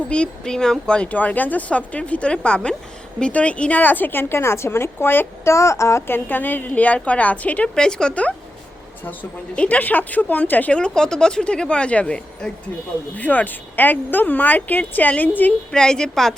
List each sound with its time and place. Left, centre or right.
0.1 s a woman's voice: centre
9.6 s a woman's voice: left
15.7 s speech: centre